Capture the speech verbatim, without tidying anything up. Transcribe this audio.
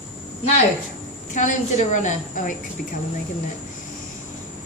Now, Callum did a runner. Oh, it could be Callum though, couldn't it?